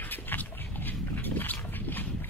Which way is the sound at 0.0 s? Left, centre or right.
Left.